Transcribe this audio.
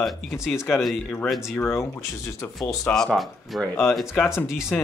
You can see it's got a red zero, which is just a full stop. Stop, right. It's got some decent